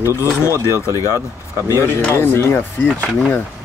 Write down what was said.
Todos os modelos, tá ligado? Fica bem originalzinho. GM, linha Fiat, linha...